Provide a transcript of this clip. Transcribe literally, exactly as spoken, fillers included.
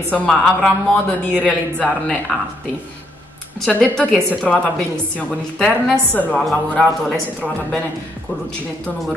Insomma, avrà modo di realizzarne altri. Ci ha detto che si è trovata benissimo con il Ternes, lo ha lavorato, lei si è trovata bene con l'uncinetto numero